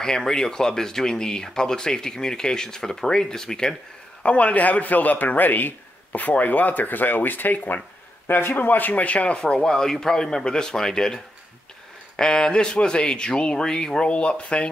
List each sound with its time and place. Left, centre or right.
0.0 s speech: centre
4.2 s a man's voice: left
12.2 s speech: centre